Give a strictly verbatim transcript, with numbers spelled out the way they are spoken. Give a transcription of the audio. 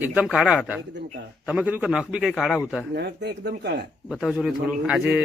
એકદમ કાળા હતા. એકદમ કાળા. તમે કીધું કે નખ બી કઈ કાળા હતા. નખ તો એકદમ કાળા. બતાવજો ને થોડું આજે.